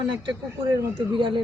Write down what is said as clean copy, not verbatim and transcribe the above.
একটা কুকুরের মতো, বিড়ালের।